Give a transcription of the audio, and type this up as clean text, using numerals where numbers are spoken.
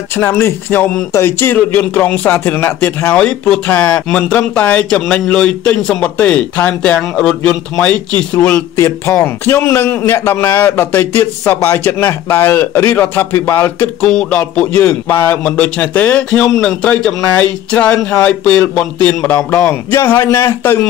ឆ្នាំនេះខ្ញុំទៅជិះរថយន្តក្រុងសាធារណៈទៀតហើយ ព្រោះថាមិនត្រឹមតែចំណេញលុយទិញសំបុត្រទេ ថែមទាំងរថយន្តថ្មីជិះស្រួលទៀតផង។ ខ្ញុំនិងអ្នកដំណើរដទៃទៀតសប្បាយចិត្តណាស់ដែលរាជរដ្ឋាភិបាលគិតគូរដល់ពួកយើង បើមិនដូច្នេះទេខ្ញុំនឹងត្រូវចំណាយច្រើនហើយពេលបុណ្យទានម្ដងម្ដង។ យ៉ាងហោចណាស់ទៅ